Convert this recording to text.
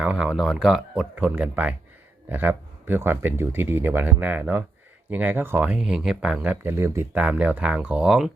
าวหาวนอนก็อดทนกันไป นะครับ เพื่อความเป็นอยู่ที่ดีในวันข้างหน้าเนาะยังไงก็ขอให้เฮงให้ปังครับ อย่าลืมติดตามแนวทางของ